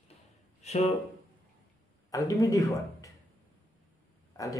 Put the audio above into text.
So ultimately what?